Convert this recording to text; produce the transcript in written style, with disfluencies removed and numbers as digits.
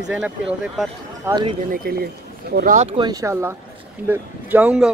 ज़ैनब के रोज़े पर हाज़िरी देने के लिए। और रात को इंशाअल्लाह जाऊंगा।